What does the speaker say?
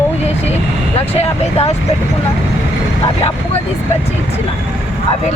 పోగు చేసి 1,50,000 దాచిపెట్టుకున్నా. అవి అప్పుగా తీసుకొచ్చి ఇచ్చిన. అవి.